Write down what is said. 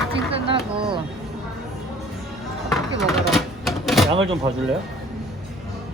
미팅 끝나고 떡볶이 먹으러. 양을 좀 봐줄래요?